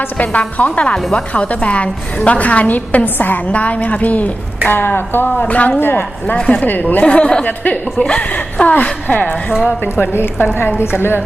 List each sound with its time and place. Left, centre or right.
0.0 s a woman's voice: left
5.4 s a woman's voice: left
6.3 s a woman's voice: left
6.7 s speech: left
7.0 s a woman's voice: left
7.4 s speech: left
9.9 s a woman's voice: left